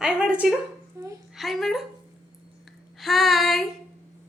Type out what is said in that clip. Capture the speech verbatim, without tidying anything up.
Hi ಮಾಡು Chiru, hi ಮಾಡು, hi.